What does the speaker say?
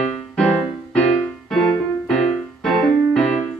(no speech)